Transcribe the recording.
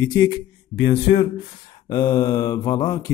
Bien sûr, voilà.